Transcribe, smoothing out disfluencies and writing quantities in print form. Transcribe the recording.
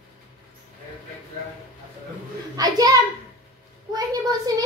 Ajan, kuenya bawa sini.